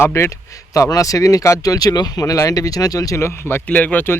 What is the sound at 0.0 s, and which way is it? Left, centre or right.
Speech, left.